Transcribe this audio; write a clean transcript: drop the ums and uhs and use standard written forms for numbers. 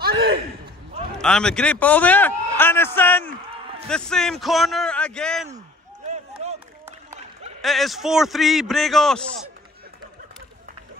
And a great ball there, and it's in the same corner again. It is 4-3 Bragoss.